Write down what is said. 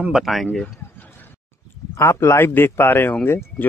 हम बताएंगे। आप लाइव देख पा रहे होंगे जो।